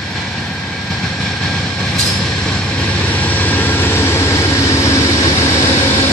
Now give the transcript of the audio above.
(no speech)